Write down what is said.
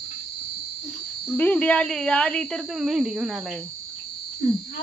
भेंडी आली आली तर तुम्ही भेंडी घेऊन आलाय.